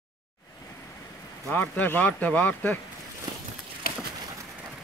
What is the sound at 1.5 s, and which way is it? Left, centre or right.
Speech, left.